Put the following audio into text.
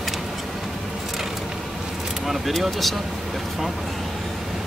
You want a video of this up? Get the phone?